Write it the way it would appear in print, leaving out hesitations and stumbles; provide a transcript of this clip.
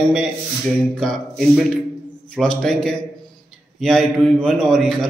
में जो इनका inbuilt flush tank है, यहाँ 2 in 1 और एक।